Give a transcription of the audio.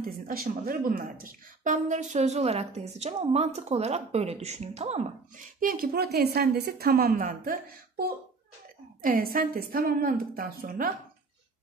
Sentezin aşamaları bunlardır. Ben bunları sözlü olarak da yazacağım ama mantık olarak böyle düşünün, tamam mı? Diyelim ki protein sentezi tamamlandı. Bu sentez tamamlandıktan sonra